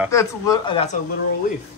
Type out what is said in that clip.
That's a literal leaf.